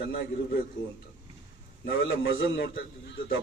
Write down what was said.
ಚೆನ್ನಾಗಿರಬೇಕು ಅಂತ. ನಾವೆಲ್ಲ ಮಜಲ್ ನೋಡ್ತಾ ಇರ್ತೀವಿ, ಇದು.